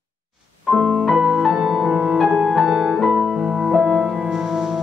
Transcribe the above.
(no speech)